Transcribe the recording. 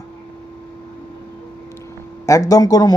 একদম কোনো।